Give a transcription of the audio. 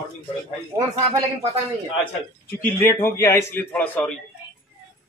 कौन सांप है लेकिन पता नहीं है। अच्छा, चूंकि लेट हो गया है इसलिए थोड़ा सॉरी।